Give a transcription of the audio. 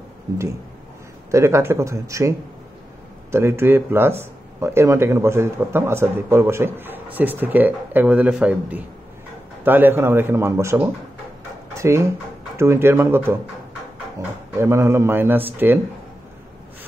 D. তাহলে কাটলে কোথায়? থ্রি। তাহলে 2a plus, এর মানটা এখানে বসাই দিতে পারতাম, আচ্ছা দিই, পরে বসাই। সিক্স থেকে এক দিলে 5d। তাহলে এখন আমরা এখানে মান বসাবো। 3 2 ইন্টু এর মান কত? এর মান হলো -10।